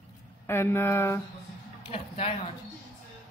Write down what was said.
En Echt die hard.